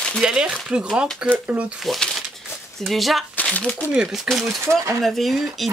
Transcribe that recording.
Il a l'air plus grand que l'autre fois. C'est déjà beaucoup mieux parce que l'autre fois on avait eu, il